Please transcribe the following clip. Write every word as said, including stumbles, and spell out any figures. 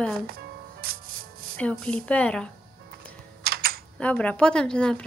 Tego Clippera. Dobra, potem to.